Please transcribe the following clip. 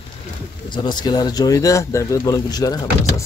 Запаска lari joyida, домкрат, balon ключ lari, hamma narsasi.